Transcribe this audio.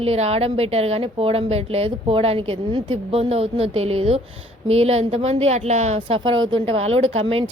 రావడం బెటర్ కానీ పోవడం బెట్టలేదు. పోవడానికి ఎంత ఇబ్బంది అవుతుందో తెలియదు. మీలో ఎంతమంది అట్లా సఫర్ అవుతుంటే వాళ్ళు కూడా కమెంట్.